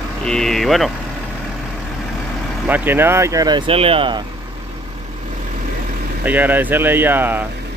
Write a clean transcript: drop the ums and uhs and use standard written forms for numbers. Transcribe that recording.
Y bueno, más que nada hay que agradecerle ahí a